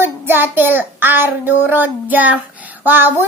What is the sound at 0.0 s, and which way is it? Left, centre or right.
Child singing, right.